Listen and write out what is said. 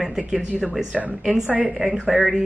That gives you the wisdom, insight, and clarity.